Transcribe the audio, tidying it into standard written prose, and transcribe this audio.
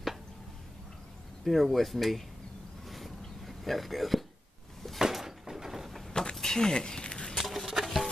Bear with me. There it goes. Okay.